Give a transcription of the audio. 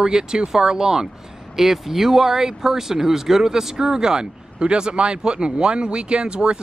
We get too far along. If you are a person who's good with a screw gun, who doesn't mind putting one weekend's worth of